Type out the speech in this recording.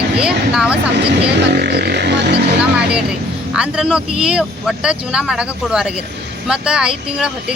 ನಾವು ಸಮಜನ್ ಕೇಳಿ ಬಂದಿದ್ದೇವೆ ರೀ ಅಂತ ಜೀವನ ಮಾಡ್ಯಾಡ್ರಿ. ಅಂದ್ರೂ ಆಕಿಗೆ ಒಟ್ಟ ಜೀವನ ಮಾಡಕ್ಕೆ ಕೊಡುವಾರಾಗಿರ. ಮತ್ತು 5 ತಿಂಗಳ ಹೊಟ್ಟೆ.